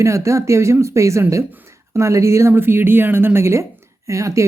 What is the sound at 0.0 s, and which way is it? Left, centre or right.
Speech, right.